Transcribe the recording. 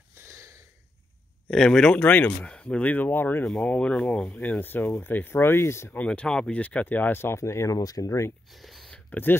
And we don't drain them. We leave the water in them all winter long. And so if they freeze on the top, we just cut the ice off and the animals can drink. But this